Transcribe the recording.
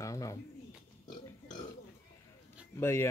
I don't know. But yeah.